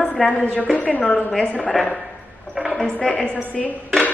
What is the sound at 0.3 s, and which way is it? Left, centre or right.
Speech, left.